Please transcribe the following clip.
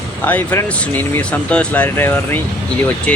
Hi friends, నేను మీ Santosh lorry డ్రైవర్ని. ఇది వచ్చేసి.